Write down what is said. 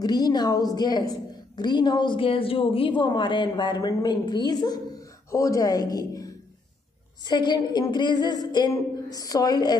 Green house gas. Green house gas जो होगी वो हमारे एनवायरनमेंट में इंक्रीज हो जाएगी। Second, increases in soil.